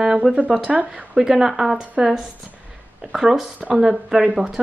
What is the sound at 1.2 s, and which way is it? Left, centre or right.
Speech, centre.